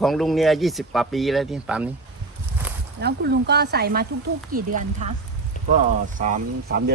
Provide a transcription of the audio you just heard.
ของลุงเนี่ย20กว่าปีแล้วที่ปาล์มนี้ แล้วคุณลุงก็ใส่มาทุกๆ กี่เดือนคะ ก็3 เดือน.